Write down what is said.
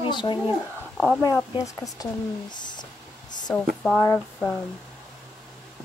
Be showing you all my LPS customs so far from.